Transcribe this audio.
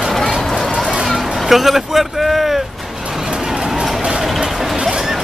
¡Cógele fuerte!